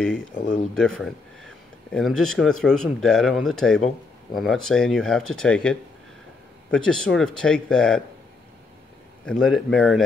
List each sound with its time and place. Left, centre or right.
0.0 s speech: centre
0.4 s speech: left
0.7 s speech: centre
9.2 s speech: centre